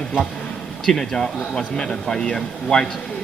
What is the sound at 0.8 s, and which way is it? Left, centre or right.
Speech, centre.